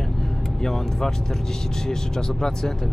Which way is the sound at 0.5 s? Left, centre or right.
Centre.